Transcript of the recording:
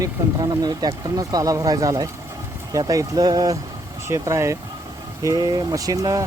एक तंत्रानं म्हणजे ट्रॅक्टरनंच पाला भरायचा आला आहे. हे आता इथलं क्षेत्र आहे. हे मशीन.